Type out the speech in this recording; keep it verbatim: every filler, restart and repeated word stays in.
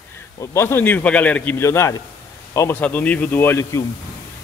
Mostra o nível pra galera aqui, milionário. Ó, moçada, o nível do óleo que o...